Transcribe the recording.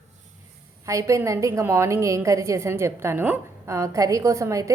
అయిపోయిందండి. ఇంకా మార్నింగ్ ఏం కర్రీ చేశానో చెప్తాను. కర్రీ కోసం అయితే.